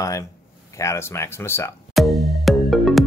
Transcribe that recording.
Time, Catus Maximus out.